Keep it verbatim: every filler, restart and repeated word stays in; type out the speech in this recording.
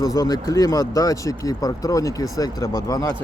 Зони клімат, датчики, парктроніки, все як треба. дванадцять.